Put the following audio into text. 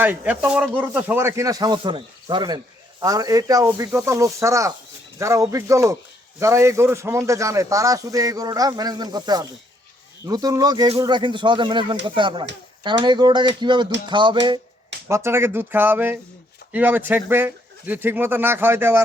ভাই এত বড় গরু তো সবার কেনার সামর্থ্য নেই, ধরে নেন। আর এটা অভিজ্ঞতা লোক ছাড়া, যারা অভিজ্ঞ লোক, যারা এই গরু সম্বন্ধে জানে, তারা শুধু এই গরুটা ম্যানেজমেন্ট করতে পারবে। নতুন লোক এই গরুটা কিন্তু সহজে ম্যানেজমেন্ট করতে পারবে না। কারণ এই গরুটাকে কিভাবে দুধ খাওয়াবে, বাচ্চাটাকে দুধ খাওয়াবে, কিভাবে ছেঁকবে, যদি ঠিক মতো না খাওয়াইতে পারে।